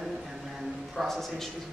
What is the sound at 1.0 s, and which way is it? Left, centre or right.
Speech, centre.